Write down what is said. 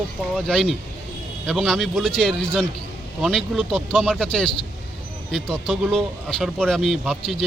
পাওয়া যায়নি এবং আমি বলেছি এর রিজন কী। তো অনেকগুলো তথ্য আমার কাছে এসছে। এই তথ্যগুলো আসার পরে আমি ভাবছি যে।